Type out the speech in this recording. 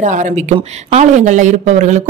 ஆரம்பிக்கும். ஆலயங்கள்ல இருப்பவர்களுக்கும்.